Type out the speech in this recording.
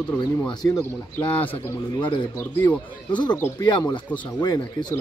Venimos haciendo, como las plazas, como los lugares deportivos. Nosotros copiamos las cosas buenas, que eso es.